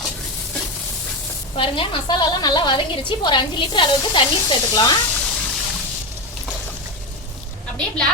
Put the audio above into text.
பாருங்க, மசாலாலாம் நல்லா வதங்கிருச்சு. இப்போ ஒரு 5 லிட்டர் அளவுக்கு தண்ணீர் சேர்த்துக்கலாம். அப்படியே பிளாக்.